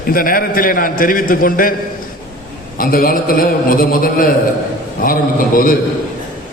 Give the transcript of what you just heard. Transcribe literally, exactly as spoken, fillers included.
இந்த நேரத்திலே நான் தெரிவித்துக் கொண்டு, அந்த காலத்தில் முத முதல்ல ஆரம்பிக்கும் போது.